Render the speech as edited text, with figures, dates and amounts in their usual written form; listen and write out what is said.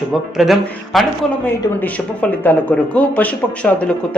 శుభప్రదం. అనుకూలమైనటువంటి శుభ ఫలితాల కొరకు పశుపక్షాదులకు.